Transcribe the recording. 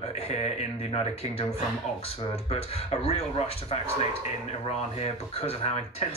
Here in the United Kingdom from Oxford, but a real rush to vaccinate in Iran here because of how intense.